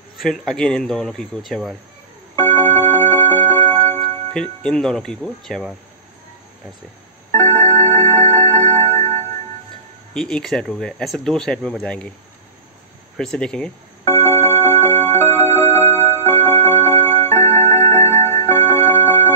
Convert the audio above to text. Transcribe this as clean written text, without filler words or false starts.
फिर again in दोनों की को 6 बार, फिर इन दोनों की को 6 बार, ऐसे। ये एक सेट हो गया। ऐसे दो सेट में बजाएंगे। फिर से देखेंगे।